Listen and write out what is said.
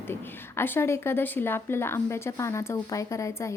आषाढ एकादशीला आपल्याला आंब्याच्या पानाचा उपाय करायचा आहे.